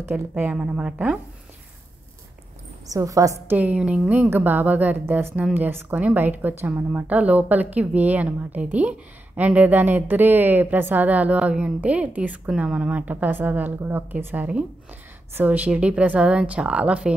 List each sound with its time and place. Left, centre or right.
0.3 s a woman's voice: right
2.9 s a woman's voice: right
3.4 s a woman's voice: right
4.1 s a woman's voice: right